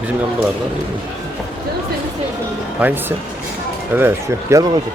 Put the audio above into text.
Bizim lambalardan değil mi? Canım senin sevdiğin. Hangisi? Evet şu. Gel babacığım.